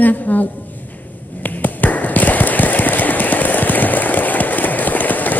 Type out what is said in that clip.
นะครับ